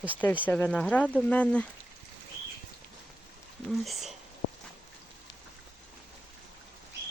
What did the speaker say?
Пустився виноград у мене. Ось.